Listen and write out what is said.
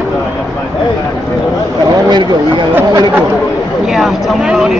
Got a long way to go. We got a long way to go. Yeah, tell me about it.